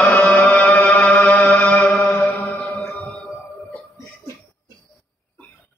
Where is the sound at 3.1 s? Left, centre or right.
Centre.